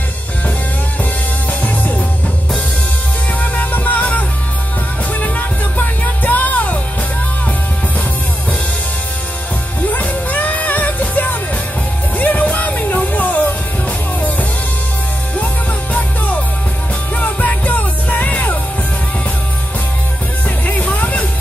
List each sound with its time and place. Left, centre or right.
1.6 s music: left
3.3 s music: left
5.2 s music: left
9.8 s music: left
15.3 s music: left
20.4 s music: left